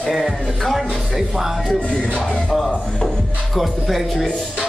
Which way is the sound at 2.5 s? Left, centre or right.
Centre.